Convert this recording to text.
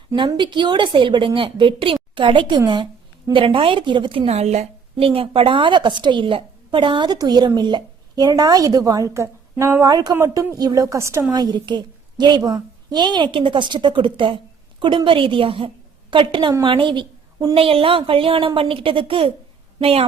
நம்பிக்கையோட செயல்படுங்க, வெற்றி கிடைக்குங்க. இந்த 2024ல நீங்க படாத கஷ்டம் இல்ல, படாத துயரம் இல்ல. என்னடா இது வாழ்க்கை, நம்ம வாழ்க்கை மட்டும் இவ்வளோ கஷ்டமா இருக்கே, இறைவா ஏன் எனக்கு இந்த கஷ்டத்தை கொடுத்த? குடும்ப ரீதியாக கட்டுன மனைவி உன்னையெல்லாம் கல்யாணம் பண்ணிக்கிட்டதுக்கு நான் என்